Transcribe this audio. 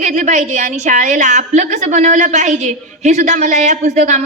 घेतली पाहिजे आणि शाळेला आपलं कसं बनवलं पाहिजे हे सुद्धा मला या पुस्तकामधून.